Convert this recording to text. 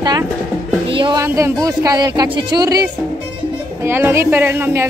Y yo ando en busca del cachichurris. Ya lo vi, pero él no me ha